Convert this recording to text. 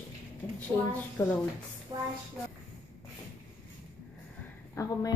And change clothes. Ako may